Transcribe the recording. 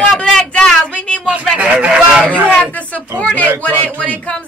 More black dolls. We need more black. Well, you have to support it when it comes.